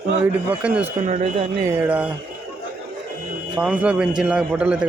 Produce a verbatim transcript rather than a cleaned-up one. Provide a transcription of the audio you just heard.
వీటి పక్కన చూసుకున్నట్టయితే అన్ని ఇక్కడ ఫార్మ్స్లో పెంచిన లాగా పొట్టలు అయితే.